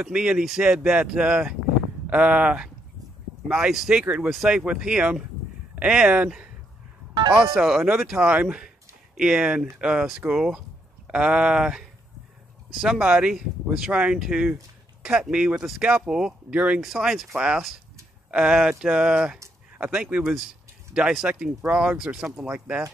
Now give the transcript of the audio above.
With me, and he said that my secret was safe with him. And also another time in school, somebody was trying to cut me with a scalpel during science class at, I think we was dissecting frogs or something like that.